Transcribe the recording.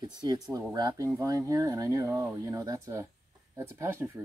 Could see its little wrapping vine here, and I knew, oh, you know, that's a passion fruit.